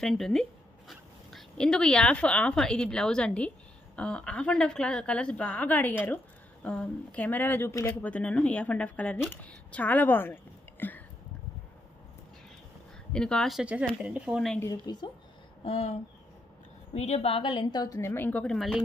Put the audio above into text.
Different ఉంది. ఎందుకు half half ఇది బ్లౌజ్ అండి. Half and half colours బాగా అడిగారు. కెమెరాలో చూపించలేకపోతున్నాను. ఈ half and half కలర్ది చాలా బాగుంది. దీని కాస్ట్ వచ్చేసి అంతేనండి, 490 రూపీస్. వీడియో బాగా లెంత్ అవుతుందేమో, ఇంకొకటి మళ్ళీ.